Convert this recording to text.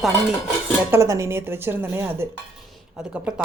தண்ணி, வெத்தலை தண்ணி நேற்று வச்சுருந்தேனே அது. அதுக்கப்புறம்.